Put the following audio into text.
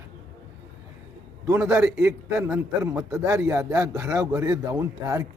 2001 नंतर मतदार याद्या घरोघरी जाऊन तयार.